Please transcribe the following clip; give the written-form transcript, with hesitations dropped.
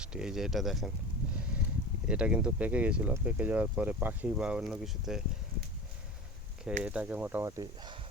এই যে এটা দেখেন, এটা কিন্তু পেকে গেছিলো, পেকে যাওয়ার পরে পাখি বা অন্য কিছুতে খেয়ে এটাকে মোটামুটি।